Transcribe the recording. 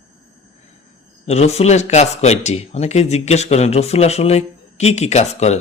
রসুলের কাজ কয়টি? অনেকেই জিজ্ঞেস করেন রসুল আসলে কি কি কাজ করেন।